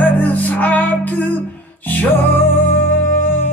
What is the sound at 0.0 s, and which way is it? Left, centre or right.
Music, left.